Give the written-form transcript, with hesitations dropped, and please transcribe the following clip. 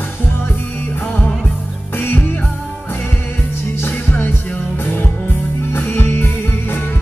我以后会真心来照顾你。